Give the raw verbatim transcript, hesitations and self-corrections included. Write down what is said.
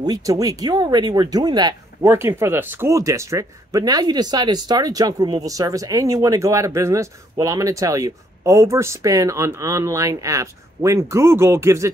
Week to week. You already were doing that working for the school district, but now you decided to start a junk removal service and you want to go out of business. Well, I'm gonna tell you, overspend on online apps. When Google gives it